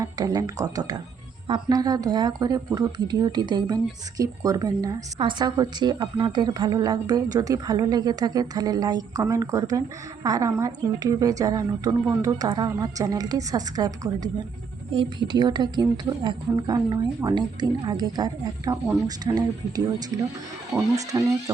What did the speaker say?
Talent কতটা। আপনারা দয়া করে পুরো ভিডিওটি দেখবেন, স্কিপ করবেন না। আশা করছি আপনাদের ভালো লাগবে। যদি ভালো লেগে থাকে তাহলে লাইক কমেন্ট করবেন, আর আমার ইউটিউবে যারা নতুন বন্ধু তারা আমার চ্যানেলটি সাবস্ক্রাইব করে দেবেন। এই ভিডিওটা কিন্তু এখনকার নয়, অনেক দিন আগেকার একটা অনুষ্ঠানের ভিডিও ছিল। অনুষ্ঠানে।